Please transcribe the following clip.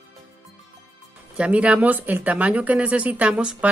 Ya miramos el tamaño que necesitamos para